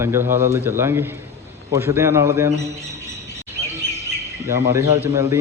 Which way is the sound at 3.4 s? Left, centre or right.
Centre.